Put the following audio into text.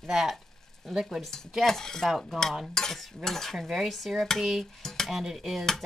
That liquid's just about gone. It's really turned very syrupy, and it is